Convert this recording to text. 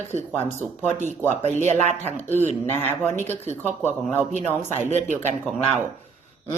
คือความสุขพอดีกว่าไปเรี่ยราดทางอื่นนะคะเพราะนี่ก็คือครอบครัวของเราพี่น้องสายเลือดเดียวกันของเรา